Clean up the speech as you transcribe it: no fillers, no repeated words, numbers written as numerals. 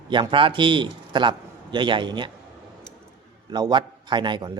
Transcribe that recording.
อย่างพระที่ตลับใหญ่ ๆ อย่างเงี้ย เราวัดภายในก่อนเลย